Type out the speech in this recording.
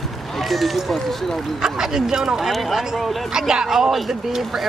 Hey, kid, you bust the shit out this I just don't know everybody. I got all the bid for.